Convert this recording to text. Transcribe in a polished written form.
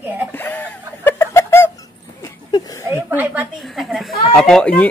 Apo nyi.